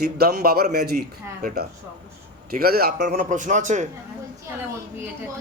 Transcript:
শিবধাম বাবার ম্যাজিক এটা। ঠিক আছে, আপনার কোনো প্রশ্ন আছে? তাহলে ওর বিয়েটা।